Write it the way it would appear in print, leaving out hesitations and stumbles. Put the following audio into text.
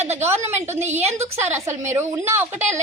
Government ఉంది, ఎందుకు sir అసలు మీరు ఉన్నా ఒకటే.